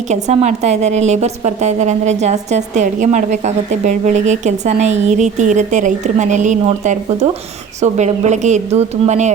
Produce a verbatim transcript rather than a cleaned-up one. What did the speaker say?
ಕೆಲಸ ಮಾಡ್ತಾ ಇದ್ದಾರೆ, ಲೇಬರ್ಸ್ ಬರ್ತಾ ಇದ್ದಾರೆ ಅಂದರೆ ಜಾಸ್ತಿ ಜಾಸ್ತಿ ಅಡುಗೆ ಮಾಡಬೇಕಾಗುತ್ತೆ. ಬೆಳ ಬೆಳಿಗ್ಗೆ ಕೆಲಸನೇ ಈ ರೀತಿ ಇರುತ್ತೆ ರೈತರ ಮನೇಲಿ, ನೋಡ್ತಾ ಇರ್ಬೋದು. ಸೊ ಬೆಳಗ್ಗೆ ಬೆಳಗ್ಗೆ ಎದ್ದು ತುಂಬಾ.